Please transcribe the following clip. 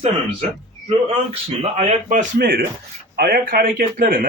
Sistemimizin şu ön kısmında ayak basma yeri, ayak hareketlerini.